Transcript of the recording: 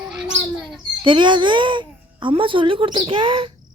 தெரியாது. அம்மா சொல்லி கொடுத்துருக்கேன்.